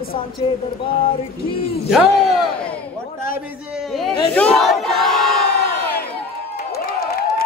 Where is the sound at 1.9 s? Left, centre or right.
Centre.